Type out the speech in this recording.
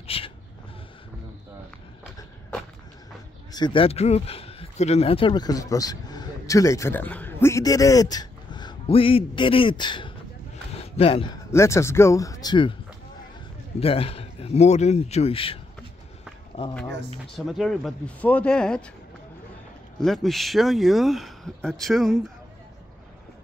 See, that group couldn't enter because it was too late for them. We did it! We did it! Then let us go to the modern Jewish cemetery. But before that, let me show you a tomb.